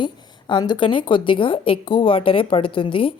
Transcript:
అందుకనే కొద్దిగా ఎక్కువ వాటరే పడుతుంది.